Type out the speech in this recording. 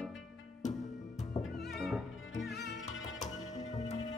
(no speech)